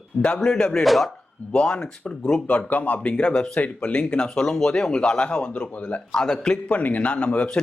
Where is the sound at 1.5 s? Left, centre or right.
Centre.